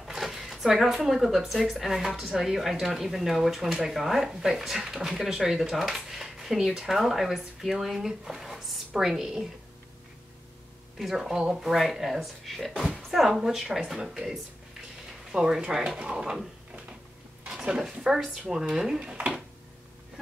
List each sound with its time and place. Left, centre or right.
0.0 s speech: centre
11.0 s speech: centre
17.5 s speech: centre
19.1 s speech: right